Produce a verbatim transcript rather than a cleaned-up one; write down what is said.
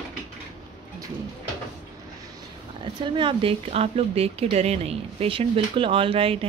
जी, असल में आप देख आप लोग देख के डरे नहीं हैं, पेशेंट बिल्कुल ऑल राइट है।